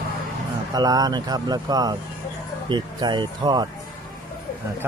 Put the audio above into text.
ปลาร้านะครับ แล้วก็ ปีกไก่ทอด